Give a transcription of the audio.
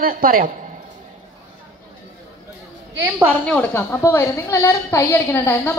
പറയാം, ഗെയിം പറഞ്ഞു കൊടുക്കാം. അപ്പൊ വരും. നിങ്ങൾ എല്ലാരും കൈയടിക്കണുണ്ടോ? എന്നാ.